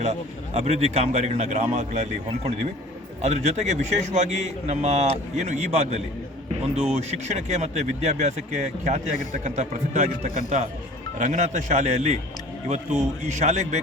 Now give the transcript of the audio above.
ಅಭಿವೃದ್ಧಿ ಕಾಮಗಾರಿಗಳನ್ನ ಗ್ರಾಮಗಳಲ್ಲಿ ಹಮ್ಮಿಕೊಂಡಿದ್ದೀವಿ. ಅದ್ರ ಜೊತೆಗೆ ವಿಶೇಷವಾಗಿ ನಮ್ಮ ಏನು ಈ ಭಾಗದಲ್ಲಿ ಒಂದು ಶಿಕ್ಷಣಕ್ಕೆ ಮತ್ತು ವಿದ್ಯಾಭ್ಯಾಸಕ್ಕೆ ಖ್ಯಾತಿಯಾಗಿರ್ತಕ್ಕಂಥ, ಪ್ರಸಿದ್ಧ ಆಗಿರ್ತಕ್ಕಂಥ ರಂಗನಾಥ ಶಾಲೆಯಲ್ಲಿ ಇವತ್ತು ಈ ಶಾಲೆಗೆ.